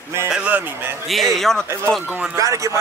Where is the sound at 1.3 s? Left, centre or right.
Centre.